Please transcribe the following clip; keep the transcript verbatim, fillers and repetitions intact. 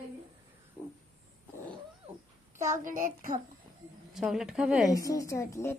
Chocolate খাবো। Chocolate খাবে? বেশি চকলেট।